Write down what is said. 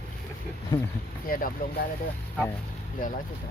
เฮีย drop ลงได้แล้วเด้อ ครับ เหลือ110